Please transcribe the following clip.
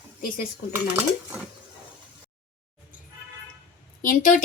తీసేసుకుంటున్నాను. ఎంతో.